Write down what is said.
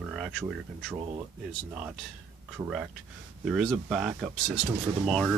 Actuator control is not correct. There is a backup system for the monitor.